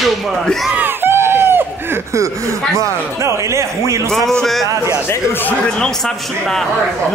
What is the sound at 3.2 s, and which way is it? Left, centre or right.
Speech, right.